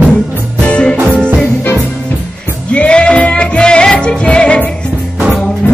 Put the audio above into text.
Route 66. Yeah, get your kicks on.